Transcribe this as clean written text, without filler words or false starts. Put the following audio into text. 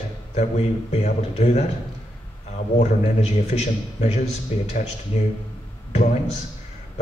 That we be able to do that. Water and energy efficient measures be attached to new dwellings.